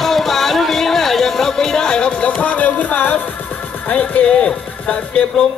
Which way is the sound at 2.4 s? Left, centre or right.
Left.